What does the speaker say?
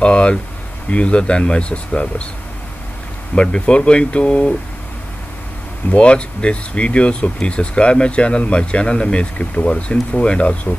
All users and my subscribers. But before going to watch this video, so please subscribe my channel. My channel name is Cryptovirus Info, and also